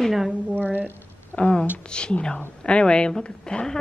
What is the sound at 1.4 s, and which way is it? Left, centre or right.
Speech, left.